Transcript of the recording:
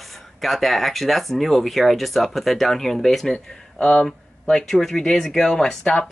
Got that. Actually, that's new over here. I just put that down here in the basement. Like 2 or 3 days ago, my stop